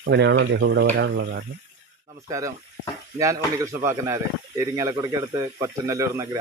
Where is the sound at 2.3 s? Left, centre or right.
Centre.